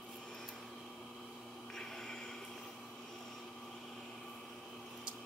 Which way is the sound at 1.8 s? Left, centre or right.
Centre.